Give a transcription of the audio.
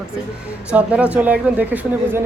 So আপনারা চলে আসবেন, দেখে শুনে বুঝে।